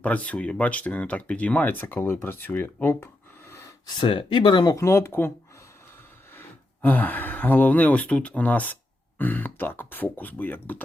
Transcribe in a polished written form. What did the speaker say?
Працює. Бачите, він так підіймається, коли працює. Оп. Все. І беремо кнопку. Головне, ось тут у нас. Так, фокус би якби.